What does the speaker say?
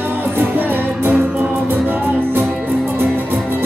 Bad moon on the rise.